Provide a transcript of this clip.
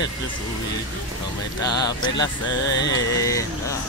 सुई हमें टापेला से।